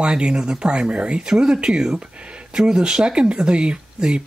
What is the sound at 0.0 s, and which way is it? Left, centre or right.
Speech, right.